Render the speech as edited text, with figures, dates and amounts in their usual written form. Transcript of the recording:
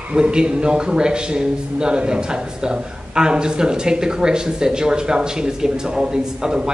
With getting no corrections, none of that type of stuff. I'm just gonna take the corrections that George Balanchine has given to all these other white